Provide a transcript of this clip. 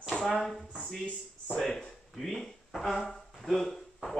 5, 6, 7, 8, 1, 2, 3.